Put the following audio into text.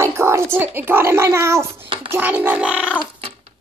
My God, it got in my mouth! It got in my mouth!